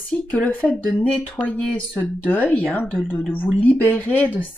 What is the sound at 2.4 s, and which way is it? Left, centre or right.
A woman's voice, left.